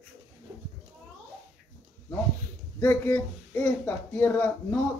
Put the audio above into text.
¿No? De que estas tierras no